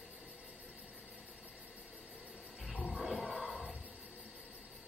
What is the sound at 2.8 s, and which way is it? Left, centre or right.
Music, centre.